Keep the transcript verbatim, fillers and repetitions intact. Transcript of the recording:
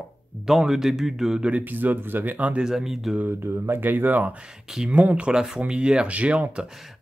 Dans le début de, de l'épisode, vous avez un des amis de, de MacGyver qui montre la fourmilière géante.